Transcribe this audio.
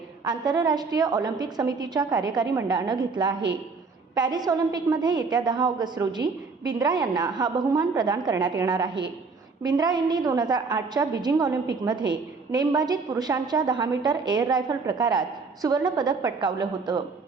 आंतरराष्ट्रीय ऑलिम्पिक समितीच्या कार्यकारी मंडळानं घेतला आहे. पॅरिस ऑलिम्पिकमध्ये येत्या 10 ऑगस्ट रोजी बिंद्रा यांना हा बहुमान प्रदान करण्यात येणार आहे. बिंद्रा यांनी 2008च्या बीजिंग ऑलिम्पिकमध्ये नेमबाजीत पुरुषांच्या 10 metre air rifle प्रकारात सुवर्णपदक पटकावलं होतं.